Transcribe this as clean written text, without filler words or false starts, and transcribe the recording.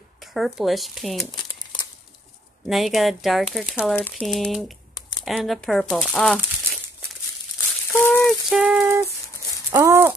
Purplish pink. Now you got a darker color pink and a purple. Oh, gorgeous. Oh,